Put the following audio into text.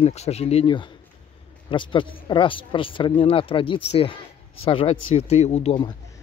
К сожалению, распространена традиция сажать цветы у дома.